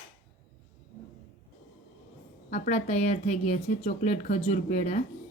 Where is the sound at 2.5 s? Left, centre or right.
Left.